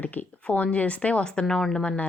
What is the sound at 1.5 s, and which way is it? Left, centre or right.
Speech, centre.